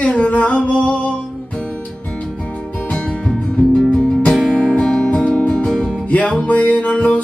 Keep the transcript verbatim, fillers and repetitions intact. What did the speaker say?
El amor. Y aún me llenan los